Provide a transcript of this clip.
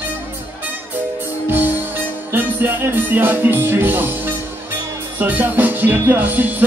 Them say NC artistry, you know. So Jah Vinci, you can't sing.